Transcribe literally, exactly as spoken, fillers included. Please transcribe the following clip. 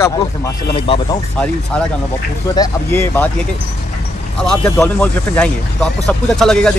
आपको। माशाअल्लाह मैं एक बात बताऊं, सारी सारा जानवर बहुत खूबसूरत है। अब ये बात ये कि अब आप जब डॉल्फिन मॉल क्लिफ्टन जाएंगे तो आपको सब कुछ अच्छा लगेगा।